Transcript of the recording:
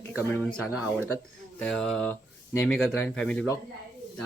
Comment म्हणून सांगा, आवडतात तर नेहमी करत राहीन फॅमिली ब्लॉग.